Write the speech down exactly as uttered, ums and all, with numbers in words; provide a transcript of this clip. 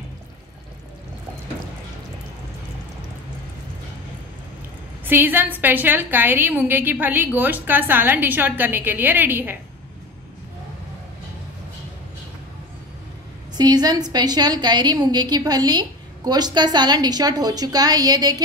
Season special carry मूंगे की फली गोश्त का सालन डिश आउट करने के लिए रेडी है। सीजन स्पेशल कैरी मूंगे की फली गोश्त का सालन डिश आउट हो चुका है। ये देखिए।